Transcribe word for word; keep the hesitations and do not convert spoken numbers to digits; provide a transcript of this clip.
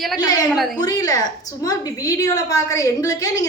இல்ல, எங்களுக்கு புரியல. சும்மா இப்படி வீடியோல பாக்குற எங்களுக்கே நீங்க.